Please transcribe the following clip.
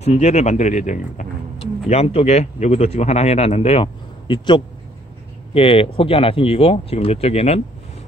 분재를 만들 예정입니다. 양쪽에 여기도 지금 하나 해놨는데요. 이쪽에 혹이 하나 생기고 지금 이쪽에는